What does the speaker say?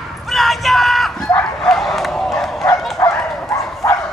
Brian!